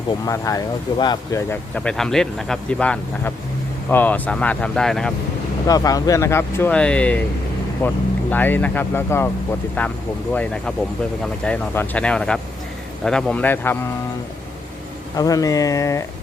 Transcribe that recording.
ผมมาถ่ายก็คือว่าเผื่ออยากจะไปทำเล่นนะครับที่บ้านนะครับ ก็สามารถทำได้นะครับ แล้วก็ฝากเพื่อนๆนะครับ ช่วย กดไลค์นะครับ แล้วก็กดติดตามผมด้วยนะครับ ผมเพื่อเป็นกำลังใจให้น้องทอน Channel นะครับ แล้วถ้าผมได้ทำ ถ้าเพื่อนมี